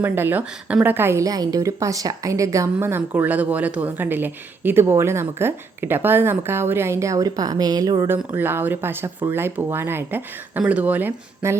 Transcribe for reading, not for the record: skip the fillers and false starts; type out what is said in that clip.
ഉണ്ടല്ലോ, നമ്മുടെ കയ്യിൽ അതിന്റെ ഒരു പശ, അതിന്റെ ഗമ്മ നമുക്കുള്ളതുപോലെ തോന്നും. കണ്ടില്ലേ, ഇതുപോലെ നമുക്ക് കിട്ടും. അപ്പോൾ അത് നമുക്ക് ആ ഒരു അതിന്റെ ആ ഒരു മേലോടും ഉള്ള ആ ഒരു പശ ഫുള്ളായി പോകാനായിട്ട് നമ്മളിതുപോലെ നല്ല